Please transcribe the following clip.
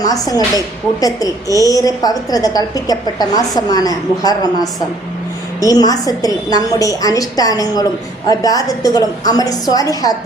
മാസങ്ങളുടെ കൂട്ടത്തിൽ ഏറെ പവിത്രത കൽപ്പിക്കപ്പെട്ട മാസമാണ് മുഹറം മാസം. ഈ മാസത്തിൽ നമ്മുടെ അനുഷ്ഠാനങ്ങളും ഇബാദത്തുകളും അമൽ സ്വാലിഹാത്തും.